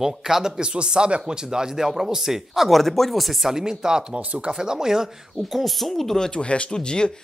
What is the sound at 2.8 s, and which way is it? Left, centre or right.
Speech, centre.